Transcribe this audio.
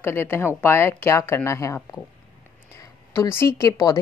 कर लेते हैं उपाय क्या करना है आपको। तुलसी के पौधे।